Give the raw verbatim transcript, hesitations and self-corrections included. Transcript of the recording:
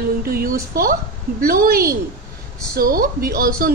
Going to use for blowing. So we also